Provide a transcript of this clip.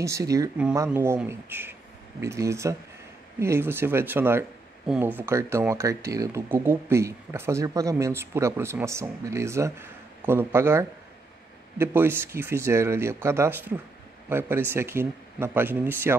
Inserir manualmente, beleza? E aí você vai adicionar um novo cartão à carteira do Google Pay para fazer pagamentos por aproximação, beleza? Quando pagar, depois que fizer ali o cadastro, vai aparecer aqui na página inicial.